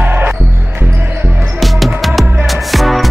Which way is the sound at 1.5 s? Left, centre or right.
Centre.